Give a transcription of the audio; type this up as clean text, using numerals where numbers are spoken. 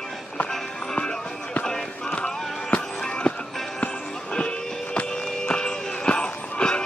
Don't you break my heart.